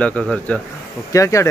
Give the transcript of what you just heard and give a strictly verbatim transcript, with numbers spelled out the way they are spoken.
का खर्चा। और क्या क्या।